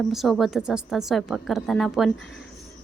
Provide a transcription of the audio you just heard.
सोबतच असतात स्वयंपाक करताना पण.